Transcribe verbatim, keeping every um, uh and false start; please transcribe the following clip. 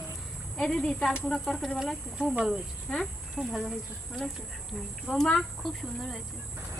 এই দিদি, চাল কুমড়োর তরকারি ভালো আছে? খুব ভালো হয়েছে। হ্যাঁ, খুব ভালো হয়েছে। ভালো আছে। বৌমা? খুব সুন্দর হয়েছে।